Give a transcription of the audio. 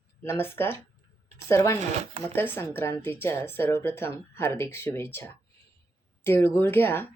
नमस्कार सर्वांना, मकर संक्रांतीच्या सर्वप्रथम हार्दिक शुभेच्छा. तिळगुळ घ्या.